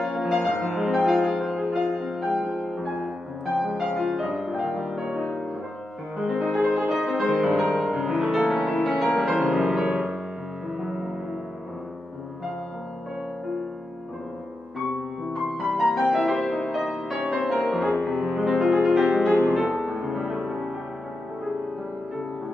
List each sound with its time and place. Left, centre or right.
0.0 s music: centre
3.8 s music: centre
4.4 s music: centre
4.6 s music: centre
6.6 s music: centre
7.9 s music: centre
15.5 s music: centre
16.9 s music: centre